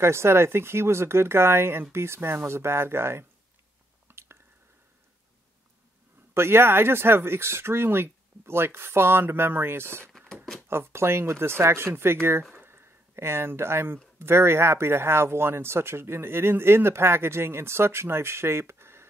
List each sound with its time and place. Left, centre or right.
0.0 s speech: right
4.1 s squish: right
6.3 s speech: right
10.1 s a sound: centre
10.7 s speech: right
12.5 s a sound: right
14.1 s speech: right